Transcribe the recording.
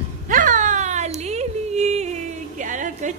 हाँ, ले लिए। क्यारा का।